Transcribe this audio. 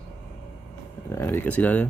Dan ambil kat sini dia.